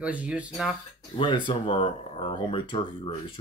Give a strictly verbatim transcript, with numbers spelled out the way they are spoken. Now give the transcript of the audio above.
Was used enough? We had some of our, our homemade turkey gravy.